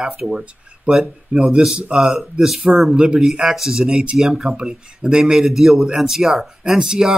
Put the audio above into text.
Afterwards. But you know, this firm, LibertyX, is an ATM company, and they made a deal with NCR. NCR